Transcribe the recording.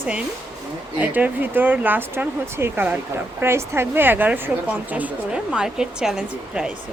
Same, এটার ভিতর last on হচ্ছে এই কালারটা। প্রাইস থাকবে 1150 করে, market challenge price.